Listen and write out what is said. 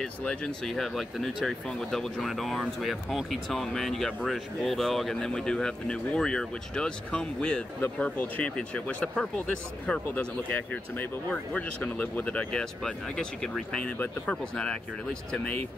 Is Legend, so you have like the new Terry Funk with double jointed arms. We have Honky Tonk Man, you got British Bulldog, and then we do have the new Warrior, which does come with the purple championship, which this purple doesn't look accurate to me, but we're just going to live with it, I guess. But I guess you could repaint it, but the purple's not accurate, at least to me.